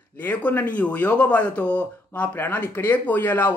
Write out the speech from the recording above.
లేకున్న నీ యోగ బాధతో మా ప్రాణాలు ఇక్కడే పోయేలా.